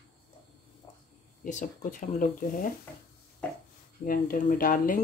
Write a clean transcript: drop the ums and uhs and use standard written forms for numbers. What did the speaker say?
ये सब कुछ हम लोग जो है ग्राइंडर में डाल लेंगे।